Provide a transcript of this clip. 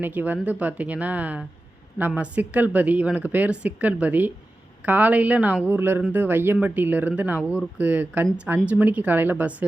இன்றைக்கி வந்து பார்த்திங்கன்னா நம்ம சிக்கல்பதி, இவனுக்கு பேர் சிக்கல்பதி. காலையில் நான் ஊர்லேருந்து வையம்பட்டியிலேருந்து நான் ஊருக்கு 5 மணிக்கு காலையில் பஸ்.